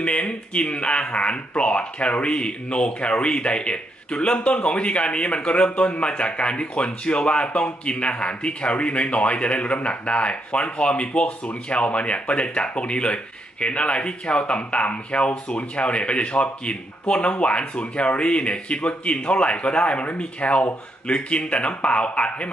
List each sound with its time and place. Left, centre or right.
0.0 s speech: left